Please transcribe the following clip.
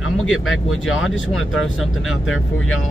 I'm gonna get back with y'all. I just want to throw something out there for y'all.